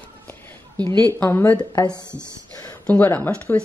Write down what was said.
Il est en mode assis. Donc voilà, moi je trouvais